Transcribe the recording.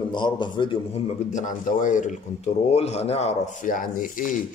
النهارده في فيديو مهم جدا عن دوائر ال control. هنعرف يعني إيه.